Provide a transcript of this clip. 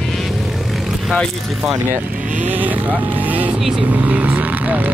How are you two finding it? It's easy for you.